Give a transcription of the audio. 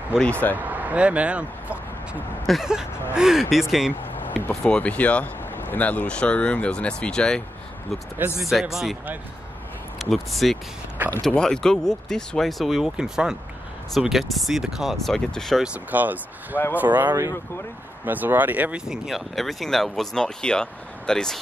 What do you say? Yeah, man, I'm fucking. He's keen. Before over here, in that little showroom, there was an SVJ. Looked SVJ sexy. Looked sick. Go walk this way so we walk in front. So we get to see the cars. So I get to show some cars. Wait, what, Ferrari, what are we recording? Maserati, everything here. Everything that was not here, that is here.